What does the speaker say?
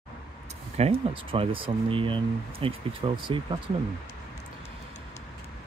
Okay, let's try this on the HP12C Platinum.